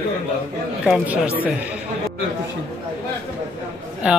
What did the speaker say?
কাম সারছে।